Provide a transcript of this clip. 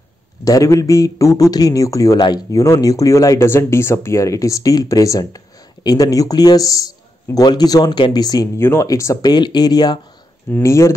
There will be 2 to 3 nucleoli. You know, nucleoli doesn't disappear, it is still present. In the nucleus, Golgi zone can be seen. You know, it's a pale area near